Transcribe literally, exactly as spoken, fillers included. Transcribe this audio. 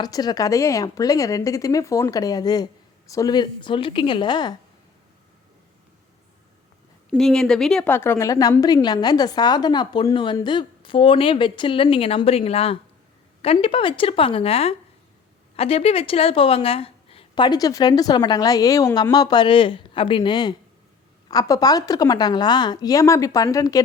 மறைச்சிடுற கதையை என் பிள்ளைங்க ரெண்டுக்கிட்டையுமே ஃபோன் கிடையாது சொல்லுவீ சொல்லியிருக்கீங்கல்ல. நீங்கள் இந்த வீடியோ பார்க்குறவங்கெல்லாம் நம்புறீங்களாங்க? இந்த சாதனா பொண்ணு வந்து ஃபோனே வச்சில்லன்னு நீங்கள் நம்புறீங்களா? கண்டிப்பாக வச்சுருப்பாங்கங்க. அது எப்படி வச்சில்லாத போவாங்க? படித்த ஃப்ரெண்டு சொல்ல மாட்டாங்களா, ஏய் உங்கள் அம்மா பாரு அப்படின்னு? அப்போ பார்த்துருக்க மாட்டாங்களா? ஏம்மா இப்படி பண்ணுறேன்னு கேட்டு.